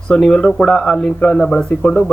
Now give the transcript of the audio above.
So ನೀವೆಲ್ಲರೂ ಕೂಡ ಆ ಲಿಂಕ್ಗಳನ್ನು ಬಳಸಿಕೊಂಡು.